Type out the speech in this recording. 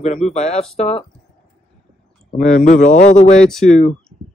I'm going to move my f-stop. I'm going to move it all the way to